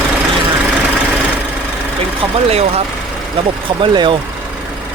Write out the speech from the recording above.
นี่ฮะ เป็น common rail ครับ ระบบ common rail.